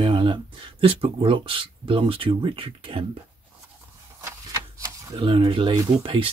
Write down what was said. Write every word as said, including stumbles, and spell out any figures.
This book belongs to Richard Kemp. The owner's label pasted.